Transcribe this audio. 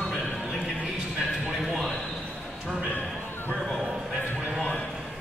Lincoln East, mat 21. Turman, Cuervo, mat 21.